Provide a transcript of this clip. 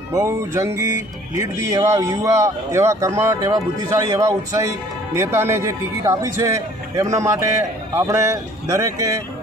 બહુ જંગી લીડથી એવા યુવા, એવા કર્મઠ, એવા બુદ્ધિશાળી, એવા ઉત્સાહી નેતાને જે ટિકિટ આપી છે, એમના માટે આપણે દરેકે.